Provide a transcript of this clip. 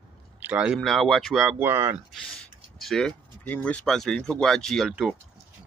Cause him now watch where I go on. See? Him responsible. Him for go to jail too.